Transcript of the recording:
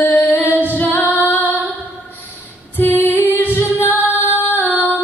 Лежа, ти ж.